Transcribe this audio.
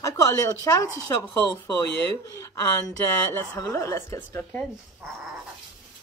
I've got a little charity shop haul for you, and let's have a look. Let's get stuck in.